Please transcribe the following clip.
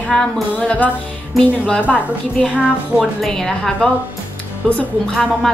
5 มื้อ แล้วก็มี 100 บาทก็กินได้ 5 คนอะไรอย่างเงี้ยนะคะ ก็ รู้สึกคุ้มค่ามากๆ